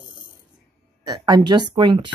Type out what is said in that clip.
I'm just going